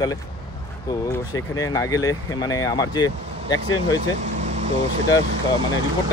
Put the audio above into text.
তো সেখানে না গেলে মানে আমার যে অ্যাক্সিডেন্ট হয়েছে তো সেটার মানে রিপোর্টটা।